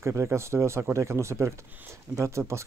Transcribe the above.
Kaip reikia stovėjo, sako, reikia nusipirkt. Bet paskui.